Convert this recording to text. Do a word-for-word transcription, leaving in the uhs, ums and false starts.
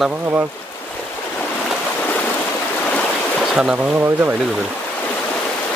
हाबां हाबां सान हाबां हाबां जाबाय लोगोफोर।